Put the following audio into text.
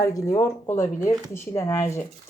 Sergiliyor olabilir dişil enerji.